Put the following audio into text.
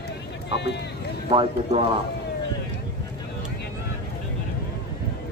अमित भाई के द्वारा।